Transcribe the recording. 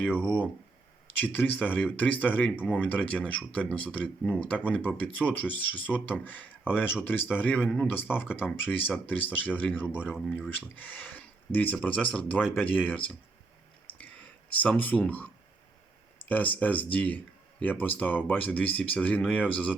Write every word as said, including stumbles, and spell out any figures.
Його чи триста гривень, триста гривень, по-моєму, в інтернеті я знайшов, Т дев'яносто три. Ну, так вони по п'ятсот, щось шістсот там, але я знайшов триста гривень, ну, доставка там шістдесят, триста шістдесят гривень, грубо говоря, воно мені вийшло. Дивіться, процесор два і п'ять гігагерца. Samsung S S D я поставив, бачите, двісті п'ятдесят гривень, ну я взяв за.